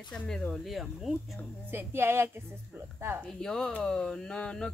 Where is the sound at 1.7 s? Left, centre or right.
Right.